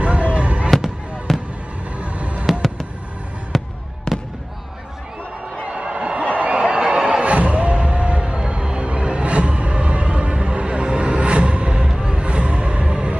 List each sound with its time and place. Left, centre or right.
0.0 s fireworks: right
1.3 s fireworks: centre
2.0 s a sound: right
3.5 s fireworks: centre
4.1 s fireworks: centre
5.7 s a sound: right
6.5 s music: right